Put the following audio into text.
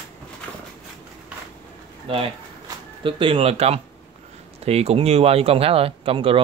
Đây, trước tiên là câm thì cũng như bao nhiêu câm khác thôi, câm chrome.